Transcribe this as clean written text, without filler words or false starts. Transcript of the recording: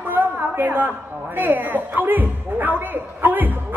เมือง เก่งเหรอ นี่ เอาดิ เอาดิ เอาดิ